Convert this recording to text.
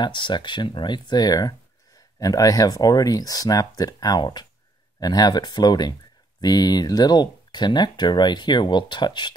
That section right there, and I have already snapped it out and have it floating. The little connector right here will touch.